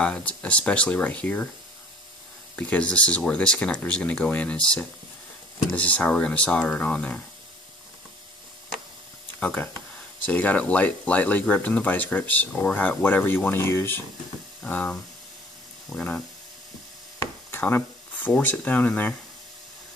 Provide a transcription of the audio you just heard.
Especially right here, because this is where this connector is going to go in and sit, and this is how we're going to solder it on there. Okay, so you got it lightly gripped in the vice grips, or whatever you want to use. We're going to kind of force it down in there.